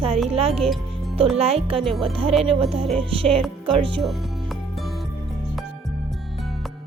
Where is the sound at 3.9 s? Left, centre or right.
Centre.